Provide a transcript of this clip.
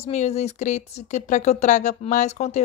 Mil inscritos para que eu traga mais conteúdo.